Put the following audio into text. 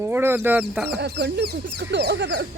ಓಡೋದು ಅಂತ. ಕಣ್ಣು ಕೂಸ್ಕೊಂಡು ಹೋಗೋದು.